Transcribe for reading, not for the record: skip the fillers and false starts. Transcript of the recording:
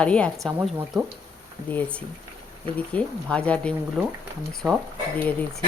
এক চামচ মতো দিয়েছি। এদিকে ভাজা ডিমগুলো আমি সব দিয়ে দিয়েছি।